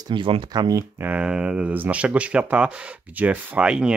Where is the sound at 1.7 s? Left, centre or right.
Right.